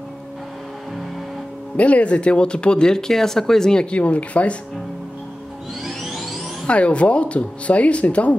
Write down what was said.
Beleza, e tem o outro poder que é essa coisinha aqui, vamos ver o que faz. Ah, eu volto? Só isso então?